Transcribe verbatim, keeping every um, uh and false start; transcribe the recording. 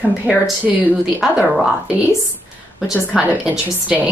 Compared to the other Rothy's, which is kind of interesting.